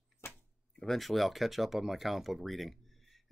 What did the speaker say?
Eventually, I'll catch up on my comic book reading.